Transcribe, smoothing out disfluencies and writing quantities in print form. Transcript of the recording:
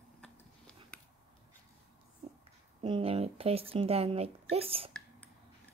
And then we place them down like this.